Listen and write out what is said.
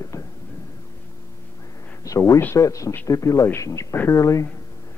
So we set some stipulations purely.